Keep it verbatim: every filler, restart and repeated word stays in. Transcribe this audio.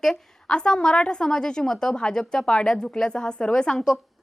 असा मराठा समाजाची मतं भाजपच्या पारड्यात झुकल्याचा हा सर्वे सांगतो.